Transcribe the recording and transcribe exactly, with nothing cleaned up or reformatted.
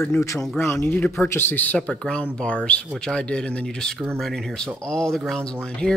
Neutral and ground. You need to purchase these separate ground bars, which I did, and then you just screw them right in here. So all the grounds align here.